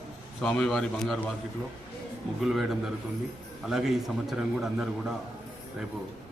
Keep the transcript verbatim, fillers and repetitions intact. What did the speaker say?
స్వామివారి బంగారు వాకిట్లో ముగ్గులు వేయడం జరుగుతుంది. అలాగే ఈ సంవత్సరం కూడా అందరూ కూడా రేపు.